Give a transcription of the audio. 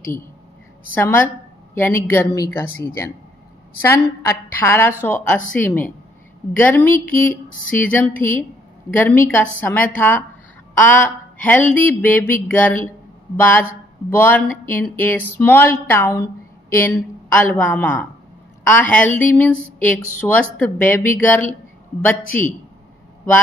Summer यानी गर्मी का सीजन। सन 1880 में गर्मी की सीजन थी, गर्मी का समय था। A healthy baby girl was born in a small town in Alabama. A healthy means एक स्वस्थ, बेबी गर्ल बच्ची,